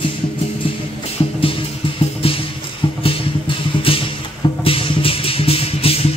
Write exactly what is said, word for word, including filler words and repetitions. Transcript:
(no speech)